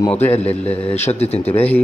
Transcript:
المواضيع اللي شدت انتباهي.